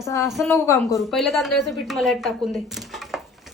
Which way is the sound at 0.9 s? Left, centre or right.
Centre.